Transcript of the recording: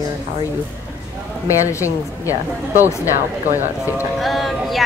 Or how are you managing, both now going on at the same time? Yeah.